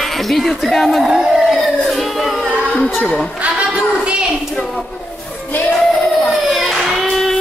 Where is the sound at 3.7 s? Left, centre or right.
Centre.